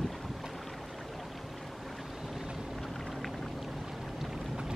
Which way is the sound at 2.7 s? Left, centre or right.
Centre.